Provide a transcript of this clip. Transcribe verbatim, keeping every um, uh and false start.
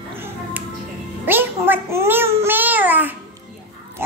Wih, buat ini merah.